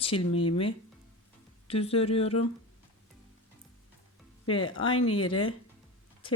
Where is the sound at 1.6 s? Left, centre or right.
Centre.